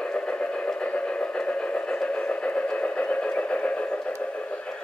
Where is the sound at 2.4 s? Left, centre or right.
Left.